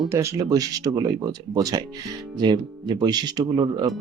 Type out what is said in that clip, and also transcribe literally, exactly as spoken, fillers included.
বলতে আসলে বৈশিষ্ট্যগুলোই বোঝায়, যে যে বৈশিষ্ট্যগুলোর।